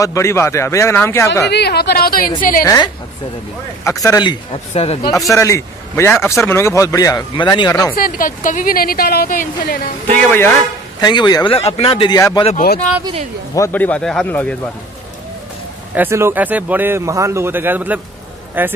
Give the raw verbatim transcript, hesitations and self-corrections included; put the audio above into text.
बहुत बड़ी बात है यार। भैया का नाम क्या है आपका? कभी भी यहाँ पर आओ तो इनसे लेना। अफसर अली। अक्सर अली। अफसर अली। अफसर अली भैया, अफसर बनोगे, बहुत बढ़िया, मजा नहीं कर रहा हूँ। कभी भी नैनीताल आओ तो इनसे लेना। ठीक है भैया, thank you भैया। मतलब अपना आप दे दिया, बहुत बहुत आप ही दे दिया, बहुत बड़ी बात है। हाथ मिलाओ इस बात में। ऐसे लोग, ऐसे बड़े महान लोग होते हैं, मतलब ऐसे।